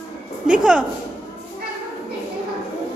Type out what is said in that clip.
লিখো।